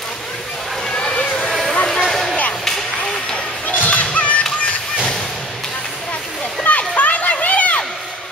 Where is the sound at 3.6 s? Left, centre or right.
Left.